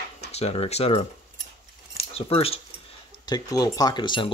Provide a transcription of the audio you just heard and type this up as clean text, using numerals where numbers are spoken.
etc., etc. So first, take the little pocket assembly.